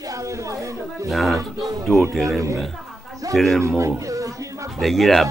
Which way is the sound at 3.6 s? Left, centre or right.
Right.